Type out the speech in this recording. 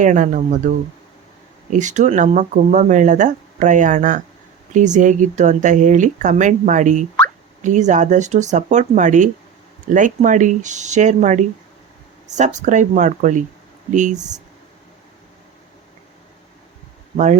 ನಮ್ಮದು. ಇಷ್ಟು ನಮ್ಮ ಕುಂಭಮೇಳದ ಪ್ರಯಾಣ. ಪ್ಲೀಸ್ ಹೇಗಿತ್ತು ಅಂತ ಹೇಳಿ ಕಮೆಂಟ್ ಮಾಡಿ. ಪ್ಲೀಸ್ ಆದಷ್ಟು ಸಪೋರ್ಟ್ ಮಾಡಿ, ಲೈಕ್ ಮಾಡಿ, ಶೇರ್ ಮಾಡಿ, ಸಬ್ಸ್ಕ್ರೈಬ್ ಮಾಡ್ಕೊಳ್ಳಿ ಪ್ಲೀಸ್. ಮರಳ.